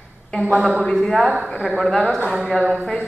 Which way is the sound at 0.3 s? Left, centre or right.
Centre.